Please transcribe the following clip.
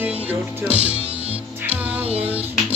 Go to Tilted Towers.